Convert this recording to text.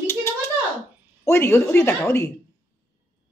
ওইদিকে ওদিকে তাকা, ওদিকে।